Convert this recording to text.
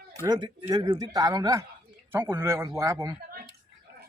อย่าลืมติดตามผมนะช่องคนเลยออนทัวร์ครับผม